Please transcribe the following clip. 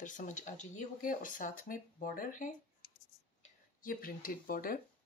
समझ आ जाए। ये हो गया और साथ में बॉर्डर है, ये प्रिंटेड बॉर्डर।